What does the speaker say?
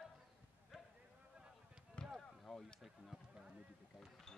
How are you psyching up maybe the guys?